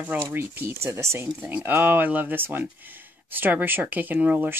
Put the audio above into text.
Several repeats of the same thing. Oh, I love this one. Strawberry shortcake and roller.